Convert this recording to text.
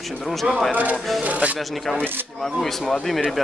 Очень дружно, поэтому так даже никого не могу, и с молодыми ребятами.